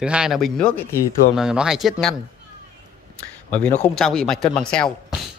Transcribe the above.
Thứ hai là bình nước ấy, thì thường là nó hay chết ngăn, bởi vì nó không trang bị mạch cân bằng cell.